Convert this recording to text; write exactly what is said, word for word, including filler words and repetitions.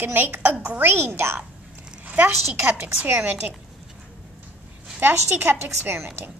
Could make a green dot. Vashti kept experimenting. Vashti kept experimenting.